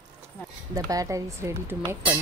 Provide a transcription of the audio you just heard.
The batter is ready to make.